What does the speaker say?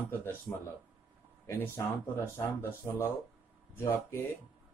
दशमलव, यानी शांत और अशांत दशमलव जो आपके।